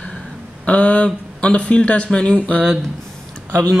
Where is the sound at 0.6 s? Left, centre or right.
Left.